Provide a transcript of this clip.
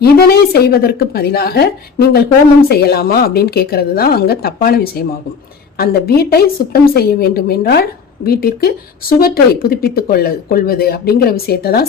இதனை செய்வதற்கு பதிலாக நீங்கள் ஹோமம் செய்யலாமா அப்படின்னு கேட்கறது தான் அங்க தப்பான விஷயமாகும். அந்த வீட்டை சுத்தம் செய்ய வேண்டும் என்றால் வீட்டிற்கு சுவற்றை புதுப்பித்துக் கொள்வது அப்படிங்கிற விஷயத்தை தான்.